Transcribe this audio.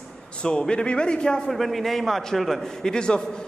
So we have to be very careful when we name our children. It is of